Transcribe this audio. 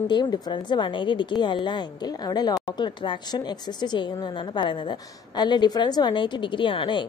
Difference 180 degree അല്ല എങ്കിൽ അവിടെ local attraction exist ചെയ്യുന്നു എന്നാണ് പറയുന്നത്. അതിലെ ഡിഫറൻസ് 180 ഡിഗ്രി ആണ്.